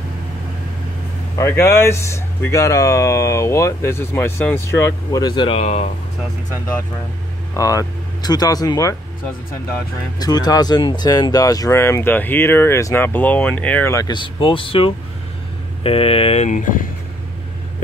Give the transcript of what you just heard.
All right, guys, we got what? This is my son's truck. What is it? 2010 Dodge Ram. 2000 what? 2010 Dodge Ram. 2010 Dodge Ram. The heater is not blowing air like it's supposed to, and